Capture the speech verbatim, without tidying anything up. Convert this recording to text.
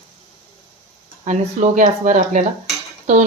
आणि स्लो गॅसवर आपल्याला तळून.